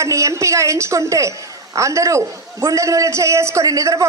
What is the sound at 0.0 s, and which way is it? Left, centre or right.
A woman's voice, right.